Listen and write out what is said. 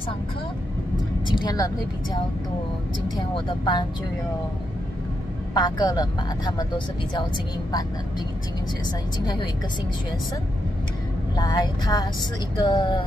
上课。今天人会比较多，今天我的班就有8个人吧，他们都是比较精英班的精英学生。今天有一个新学生来，他是一个。